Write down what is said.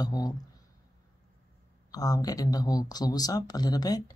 The hole, getting the hole close up a little bit.